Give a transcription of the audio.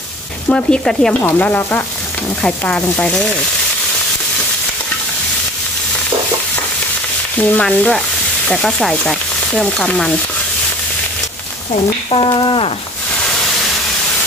เมื่อพริกกระเทียมหอมแล้วเราก็ไข่ปลาลงไปเลย มีมันด้วยแต่ก็ใส่ไปเพิ่มความมัน ใส่น้ำปลา